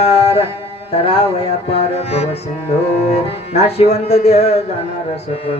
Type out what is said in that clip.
तरावया पार भवसिंधो, नाशिवंत देह जाणार सकळ.